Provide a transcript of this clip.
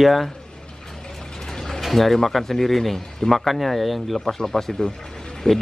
Dia nyari makan sendiri nih, dimakannya ya yang dilepas-lepas itu. Beda.